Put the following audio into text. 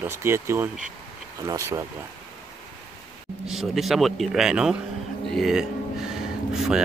Just stay tuned and I'll see what. So this is about it right now. Yeah, fire.